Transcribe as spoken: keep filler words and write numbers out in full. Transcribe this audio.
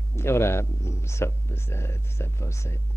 Ora, so, se forse.